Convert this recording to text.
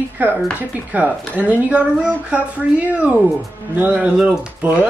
Cup or tippy cup, and then you got a real cup for you. Another little book.